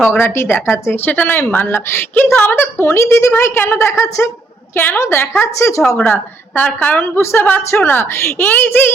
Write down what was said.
ঝগড়াটি দেখাচ্ছে, সেটা নয় মানলাম, কিন্তু আমাদের তনি দিদি ভাই কেন দেখাচ্ছে, কেন দেখাচ্ছে ঝগড়া? তার কারণ বুঝতে পারছো না? এই যে।